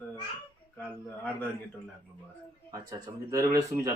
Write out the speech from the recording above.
काल 8-10 लिटर लागलं बस. अच्छा, म्हणजे दरवेळेस तुम्ही जाता.